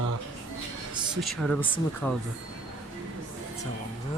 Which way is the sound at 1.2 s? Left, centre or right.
Centre.